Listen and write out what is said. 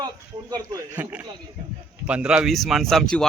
15-20 माणसं आमची.